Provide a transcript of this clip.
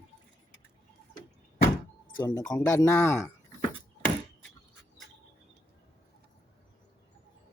ส่วนของด้านหน้า